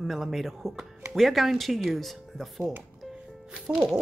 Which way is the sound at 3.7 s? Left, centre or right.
Centre.